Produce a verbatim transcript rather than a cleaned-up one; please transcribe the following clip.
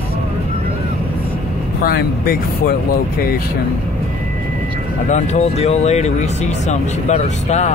Prime Bigfoot location. I done told the old lady we see something, she better stop.